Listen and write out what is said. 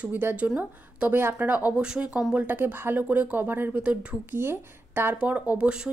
সুবিধার জন্য। তবে আপনারা অবশ্যই কম্বলটাকে ভালো করে কভারের ভেতর ঢুকিয়ে তারপর অবশ্যই।